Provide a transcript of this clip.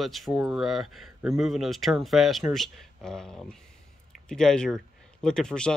For removing those turn fasteners. If you guys are looking for something.